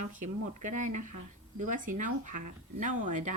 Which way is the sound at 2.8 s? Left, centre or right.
Right.